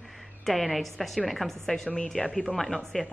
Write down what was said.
Day and age, especially when it comes to social media, people might not see a